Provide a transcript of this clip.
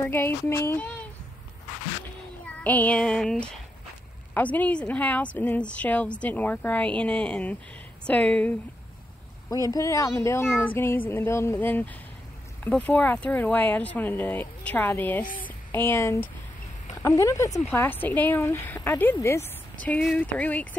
Gave me, and I was going to use it in the house, but then the shelves didn't work right in it, and so we had put it out in the building and was going to use it in the building, but then before I threw it away, I just wanted to try this, and I'm going to put some plastic down. I did this 2-3 weeks